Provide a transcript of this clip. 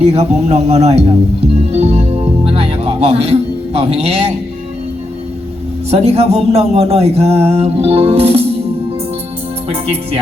ดีครับผมน้องงอน้อยครับ มันว่าหยังก่อน บอกให้เป่าแห้ง สวัสดีครับผมน้องงอน้อยครับ เป็นกินเสียง